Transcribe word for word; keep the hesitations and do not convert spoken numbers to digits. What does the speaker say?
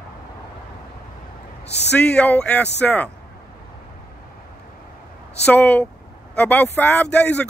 C O S M. So about five days ago,